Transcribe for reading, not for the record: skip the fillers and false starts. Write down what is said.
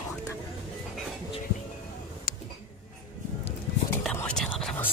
Vou tentar mostrar ela pra vocês.